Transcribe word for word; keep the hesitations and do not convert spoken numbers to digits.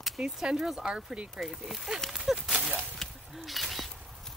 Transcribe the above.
These tendrils are pretty crazy. Yeah.